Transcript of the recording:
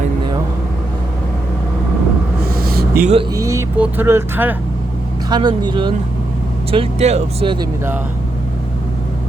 있네요. 이 보트를 타는 일은 절대 없어야 됩니다.